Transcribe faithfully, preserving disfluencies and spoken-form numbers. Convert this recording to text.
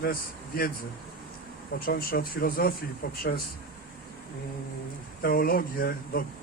Wiedzy, począwszy od filozofii, poprzez mm, teologię do